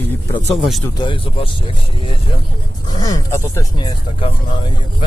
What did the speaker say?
I pracować tutaj, zobaczcie, jak się jedzie. A to też nie jest taka.